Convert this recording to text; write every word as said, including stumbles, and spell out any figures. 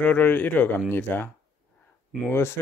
서로를 잃어갑니다. 무엇을